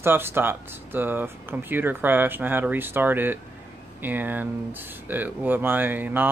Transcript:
Stuff stopped. The computer crashed and I had to restart it, and what my